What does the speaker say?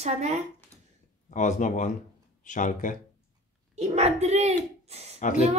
Sané. O, znowu on. Schalke. I Madryt.